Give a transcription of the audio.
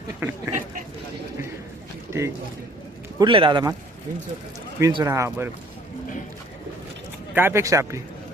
ठीक. कुठले दादा माल? विंचूर. हा, बरोबर. काय अपेक्षा आपली?